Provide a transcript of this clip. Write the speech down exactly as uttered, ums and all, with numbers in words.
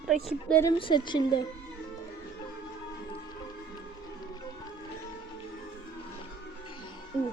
Rakiplerim seçildi.